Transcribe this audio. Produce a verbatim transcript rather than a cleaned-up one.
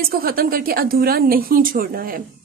इसको ख़त्म करके अधूरा नहीं छोड़ना है।